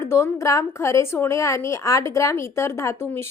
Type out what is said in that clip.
2 ग्राम खरे सोने आणि 8 ग्रॅम इतर धातू.